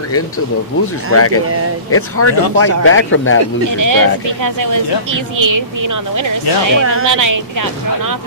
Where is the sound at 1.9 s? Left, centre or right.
Left.